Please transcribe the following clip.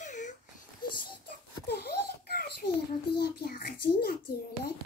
Nou, je ziet dat de hele Carswereld, die heb je al gezien natuurlijk.